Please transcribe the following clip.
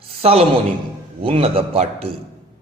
சாலமோனின் உன்னத பாட்டு.